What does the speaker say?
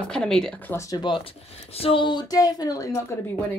I've kind of made it a clusterbot. So definitely not going to be winning.